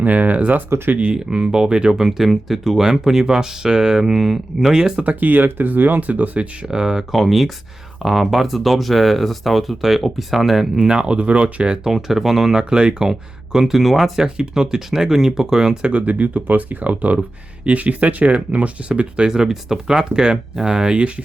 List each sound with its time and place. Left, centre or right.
0.0 s speech: right
1.3 s speech: centre
4.8 s speech: centre
5.0 s speech: right
6.7 s speech: centre
7.1 s speech: centre
11.9 s speech: centre
14.3 s speech: centre
15.9 s speech: right